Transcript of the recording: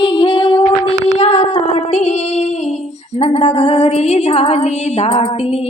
घेऊन या ताटी, नंदा घरी झाली दाटी.